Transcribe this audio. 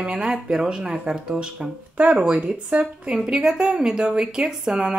Напоминает пирожное картошка. Второй рецепт. Приготовим медовый кекс с ананасом.